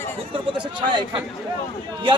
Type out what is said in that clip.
উত্তরপ্রদেশের ছায়া এখানে। বিহার।